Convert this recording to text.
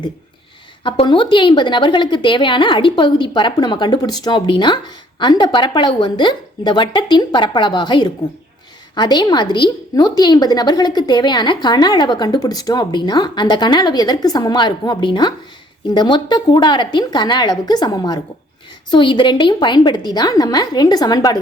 அப்போ 150 நபர்களுக்கு தேவையான அடிப்பகுதி பரப்பு நம்ம கண்டுபிடிச்சிட்டோம் அப்படின்னா அந்த பரப்பளவு வந்து இந்த வட்டத்தின் பரப்பளவாக இருக்கும். அதே மாதிரி 150 நபர்களுக்கு தேவையான கன அளவை கண்டுபிடிச்சிட்டோம் அப்படின்னா அந்த கன அளவு எதற்கு சமமாக இருக்கும் அப்படின்னா இந்த மொத்த கூடாரத்தின் கன அளவுக்கு சமமாக இருக்கும். ஸோ இது ரெண்டையும் பயன்படுத்தி தான் நம்ம ரெண்டு சமன்பாடு.